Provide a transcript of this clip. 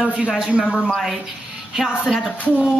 If you guys remember my house that had the pool.